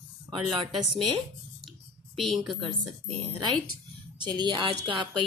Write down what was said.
और लोटस में पिंक कर सकते हैं, राइट। चलिए आज का आपका।